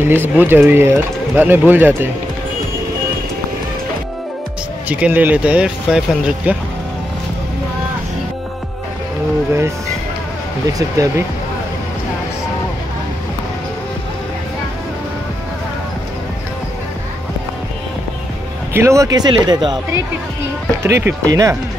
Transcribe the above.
List बहुत ज़रूरी है यार, बाद में भूल जाते हैं। चिकन ले लेते हैं 500 का। ओ गाइस देख सकते हैं अभी। किलो का कैसे लेते हैं तो आप? 350। 350 ना?